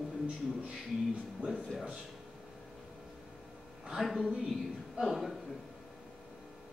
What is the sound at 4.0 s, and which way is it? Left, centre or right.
A woman's voice, centre.